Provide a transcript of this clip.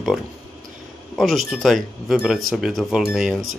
Wyboru. Możesz tutaj wybrać sobie dowolny język.